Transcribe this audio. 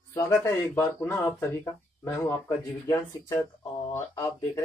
स्वागत है एक बार पुनः आप सभी का। मैं हूं आपका जीव विज्ञान शिक्षक और आप देख रहे